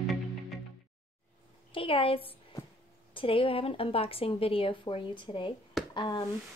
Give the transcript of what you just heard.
Hey guys! Today we have an unboxing video for you today.